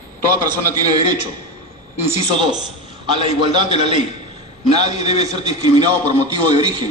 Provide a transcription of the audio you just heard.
Toda persona tiene derecho, inciso 2, a la igualdad ante la ley. Nadie debe ser discriminado por motivo de origen.